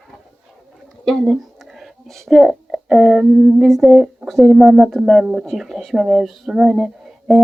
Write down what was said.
Yani işte biz de kuzenime anlattım ben bu çiftleşme mevzusunu. Hani.